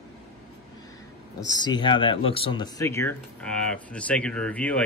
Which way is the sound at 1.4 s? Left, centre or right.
Centre.